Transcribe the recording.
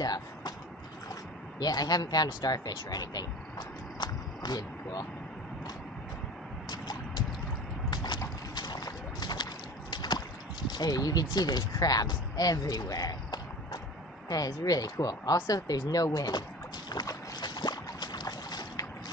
Stuff. Yeah, I haven't found a starfish or anything. Really cool. Hey, you can see there's crabs everywhere. That is really cool. Also, there's no wind.